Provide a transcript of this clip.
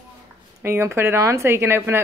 Are you going to put it on so you can open up